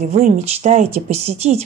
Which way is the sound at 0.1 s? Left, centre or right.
Centre.